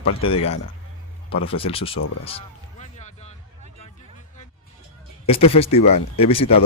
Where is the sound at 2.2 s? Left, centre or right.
Centre.